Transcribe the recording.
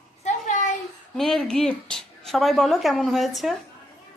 Surprise. মেয়ের gift. সবাই বলো কেমন হয়েছে।